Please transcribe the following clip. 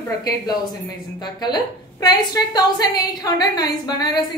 Brocade blouse in magenta color. Price rate 1800. Nice Banarasi.